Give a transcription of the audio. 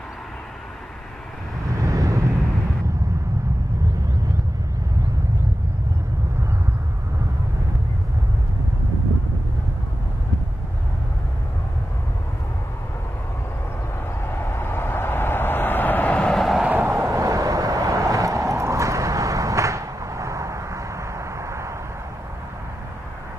(no speech)